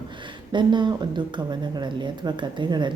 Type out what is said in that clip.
ನನ್ನ ಒಂದು ಕವನಗಳಲ್ಲಿ ಅಥವಾ ಕತೆಗಳಲ್ಲಿ.